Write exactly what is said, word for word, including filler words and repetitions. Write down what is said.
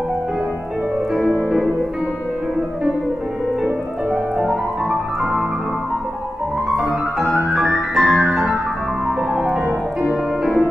(no speech)